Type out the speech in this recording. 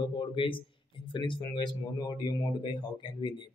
Code guys, Infinix phone guys, mono audio mode guys, how can we enable?